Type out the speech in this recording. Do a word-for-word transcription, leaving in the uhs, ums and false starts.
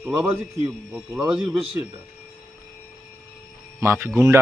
তোলাবাজি কি, তোলাবাজির বেশি এটা। মাফি গুন্ডা।